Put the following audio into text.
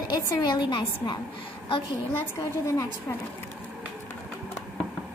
It's a really nice smell. Okay, let's go to the next product.